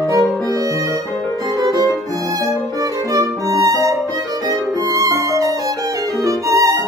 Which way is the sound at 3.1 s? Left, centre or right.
Right.